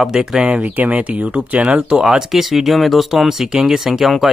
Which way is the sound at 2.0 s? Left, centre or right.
Centre.